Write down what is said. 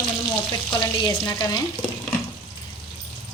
ముందు మూత పెట్టుకోవాలండి వేసినాకనే.